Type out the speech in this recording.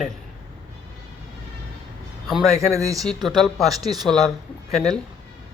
আমরা এখানে দিয়েছি টোটাল 5টি সোলার প্যানেল।